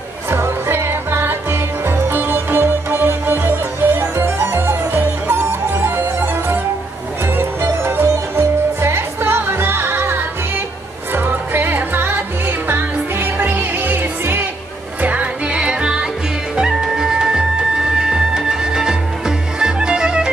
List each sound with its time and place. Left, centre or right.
0.3 s music: right; by 20.2 s centre